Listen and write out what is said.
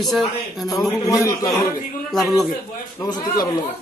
ক্লাবের লগে। নবশক্তি ক্লাবের লগে।